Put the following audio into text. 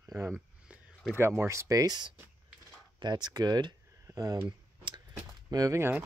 We've got more space. That's good. Moving on.